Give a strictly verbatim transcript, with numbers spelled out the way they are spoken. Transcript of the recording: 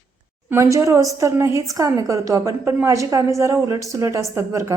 म्हणजे रोज तर नाहीच कामे करतो आपण, पण माझी कामे जरा उलटसुलट असतात बरं का.